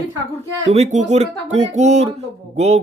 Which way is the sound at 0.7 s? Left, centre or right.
Right.